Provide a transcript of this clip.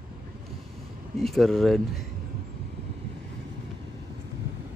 Ih, keren.